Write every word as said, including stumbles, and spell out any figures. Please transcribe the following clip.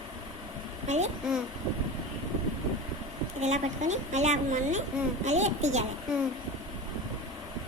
మళ్ళీ ఇది ఇలా పట్టుకొని మళ్ళీ ఆ మొన్న మళ్ళీ తీయాలి.